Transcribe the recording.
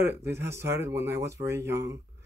This has started when I was very young.